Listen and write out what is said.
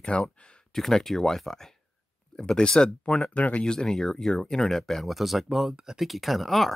Account to connect to your Wi-Fi. But they said they're not going to use any of your internet bandwidth. I was like, well, I think you kind of are.